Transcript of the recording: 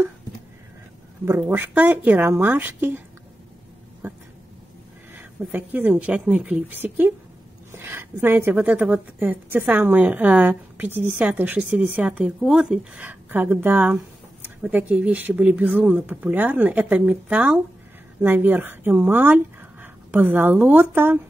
Брошка и ромашки. Вот. Вот такие замечательные клипсики. Знаете, вот это вот те самые 50-е, 60-е годы, когда вот такие вещи были безумно популярны. Это металл, наверх эмаль, позолота.